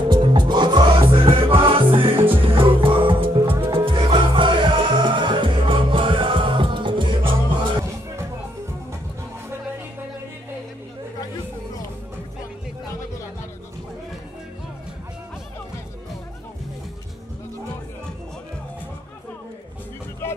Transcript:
Otu o siri masị Jehova, ịma mma ya, ịma mma ya, ịma mma ya.